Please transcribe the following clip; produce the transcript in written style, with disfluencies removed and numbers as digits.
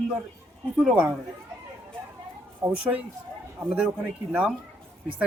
সুন্দর পুতুলও বানানো যায়। অবশ্যই আপনাদের ওখানে কি নাম বিস্তারিত।